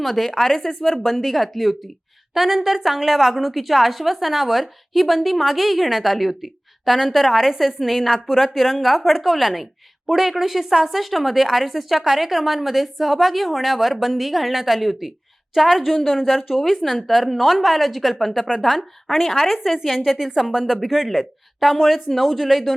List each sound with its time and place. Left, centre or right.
0.0 s a woman's voice: centre
20.7 s a woman's voice: centre